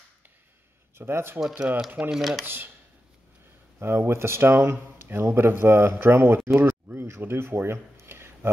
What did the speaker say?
So that's what 20 minutes with the stone and a little bit of Dremel with Jeweler's Rouge will do for you.